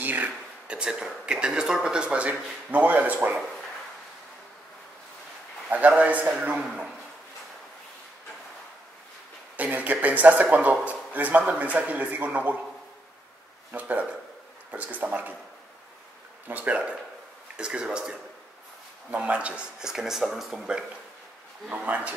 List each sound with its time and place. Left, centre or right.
0.0 s speech: right
5.7 s speech: right
9.6 s speech: right
13.7 s speech: right
16.4 s speech: right
21.6 s speech: right